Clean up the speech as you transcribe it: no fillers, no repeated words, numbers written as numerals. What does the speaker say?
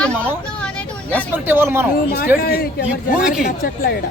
మనం రెస్పెక్ట్ ఇవ్వాలి మనం ఈ స్టేట్కి, ఈ భూమికి.